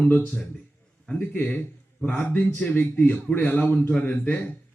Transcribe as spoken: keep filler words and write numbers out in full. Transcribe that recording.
ఉండొచ్చండి. అందుకే ప్రార్థించే వ్యక్తి ఎప్పుడు ఎలా ఉంటాడంటే.